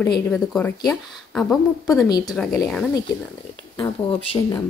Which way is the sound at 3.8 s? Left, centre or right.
Centre.